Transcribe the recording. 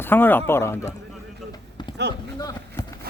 상을 압박을 안 한다.